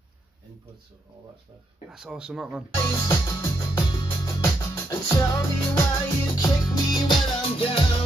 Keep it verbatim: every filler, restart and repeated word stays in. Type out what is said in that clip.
Inputs, all that stuff. That's awesome, that man. And tell me why you kick me when I'm down.